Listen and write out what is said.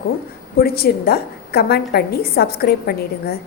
பிடிச்சிருந்தா கமெண்ட் பண்ணி சப்ஸ்கிரைப் பண்ணிவிடுங்க.